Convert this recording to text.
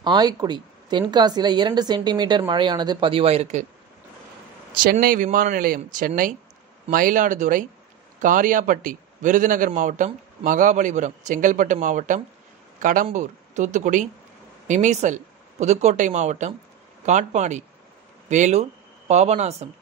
ஆய்க்குடி தென்காசியில் 2 சென்டிமீட்டர் மழையானது பதிவாயிருக்கு. சென்னை விமான நிலையம் சென்னை, மயிலாடுதுறை, காரியாபட்டி விருதுநகர் மாவட்டம், மகாபலிபுரம் செங்கல்பட்டு மாவட்டம், கடம்பூர் தூத்துக்குடி, மிமிசல் புதுக்கோட்டை மாவட்டம், காட்பாடி வேலூர், பாபநாசம்.